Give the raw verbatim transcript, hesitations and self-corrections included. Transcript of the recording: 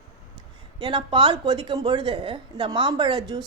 ஏன்னா பால் கொதிக்கும் பொழுது இந்த மாம்பழ ஜூஸ்.